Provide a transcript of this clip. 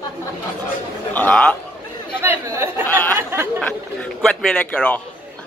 Ah. Quand même. Koad-Melek alors.